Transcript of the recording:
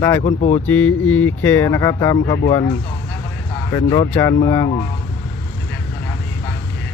ได้คุณปู่ GEK นะครับทำขบวน เป็นรถชานเมือง